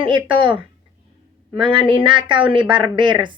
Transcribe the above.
Ito, mga ninakaw ni Barbers.